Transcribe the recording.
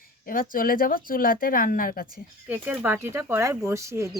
এবার চলে যাব চুলাতে রান্নার কাছে। কেকের বাটিটা কড়াই বসিয়ে দিই।